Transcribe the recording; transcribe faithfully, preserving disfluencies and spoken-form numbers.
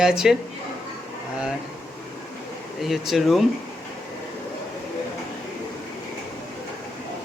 আছে। আর এই হচ্ছে রুম।